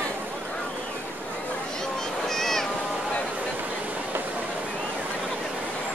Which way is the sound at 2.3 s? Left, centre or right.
Centre.